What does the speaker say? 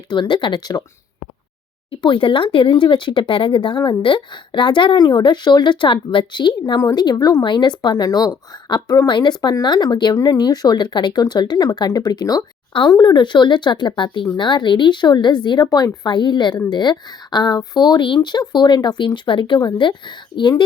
வந்து கிடச்சிரும். இப்போது இதெல்லாம் தெரிஞ்சு வச்சுட்ட பிறகு தான் வந்து ராஜாராணியோட ஷோல்டர் சார்ட் வச்சு நம்ம வந்து எவ்வளோ மைனஸ் பண்ணணும், அப்புறம் மைனஸ் பண்ணால் நமக்கு எவ்வளோ நியூ ஷோல்டர் கிடைக்கும்னு சொல்லிட்டு நம்ம கண்டுபிடிக்கணும். அவங்களோட ஷோல்டர் சார்ட்டில் பார்த்தீங்கன்னா ரெடி ஷோல்டர் 0.5லேருந்து 4 இன்ச் 4.5 இன்ச் வரைக்கும் வந்து எந்த